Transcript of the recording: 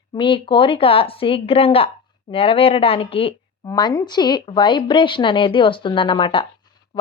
మీ కోరిక శీఘ్రంగా నెరవేరడానికి మంచి వైబ్రేషన్ అనేది వస్తుందన్నమాట.